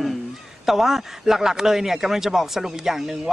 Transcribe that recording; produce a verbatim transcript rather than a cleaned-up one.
แต่ว่าหลักๆเลยเนี่ยกำลังจะบอกสรุปอีกอย่างหนึ่งว่า